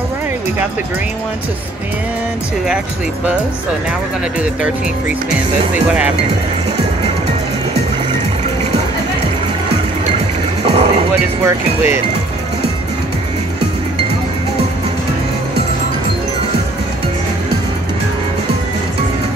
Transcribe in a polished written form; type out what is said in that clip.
All right, we got the green one to spin to actually bust. So now we're going to do the 13 free spins. Let's see what happens. Let's see what it's working with.